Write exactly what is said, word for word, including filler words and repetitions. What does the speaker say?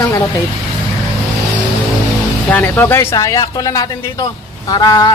Ng ano, tape. Yan, ito guys, ah, i-actual na natin dito para.